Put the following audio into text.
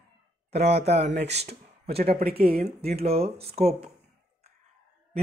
తర్వాత నెక్స్ట్ వచ్చేటప్పటికి దీంట్లో స్కోప్.